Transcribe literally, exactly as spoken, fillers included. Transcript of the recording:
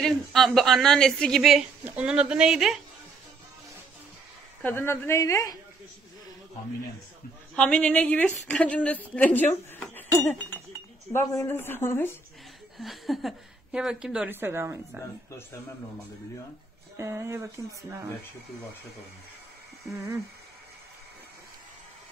Anneannesi gibi. Onun adı neydi? Kadının adı neydi? Hamine. Haminine gibi sütlacım da sütlacım. Bak bakayım nasıl olmuş. Ye bakayım, doğru söyle ama insan. Ben sütlaç sevmem normalde biliyorsun. Ee, ye bakayım bismillah. Dehşet vahşet olmuş. Hmm.